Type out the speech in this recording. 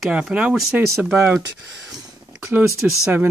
gap, and I would say it's about close to 7.